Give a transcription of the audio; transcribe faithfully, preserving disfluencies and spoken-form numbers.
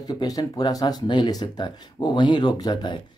कि पेशेंट पूरा सांस नहीं ले सकता है, वो वहीं रोक जाता है।